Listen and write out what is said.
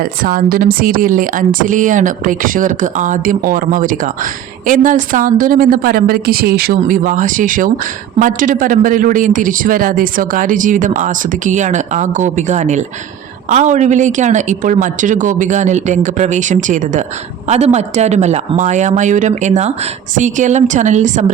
സാന്ത്വനം സീരിയലിലെ അഞ്ജലിയെയാണ് പ്രേക്ഷകർക്ക് ആദ്യം ഓർമ്മ വരിക. എന്നാൽ സാന്ത്വനം എന്ന പരമ്പരയ്ക്ക് ശേഷവും വിവാഹശേഷവും മറ്റൊരു പരമ്പരയിലൂടെയും തിരിച്ചു വരാതെ സ്വകാര്യ ജീവിതം ആസ്വദിക്കുകയാണ് ആ ഗോപിക അനിൽ. ആ ഒഴിവിലേക്കാണ് ഇപ്പോൾ മറ്റൊരു ഗോപിക അനിൽ രംഗപ്രവേശം ചെയ്തത്. അത് മറ്റാരുമല്ല, മായാമയൂരം എന്ന സീ കേരളം ചാനലിൽ.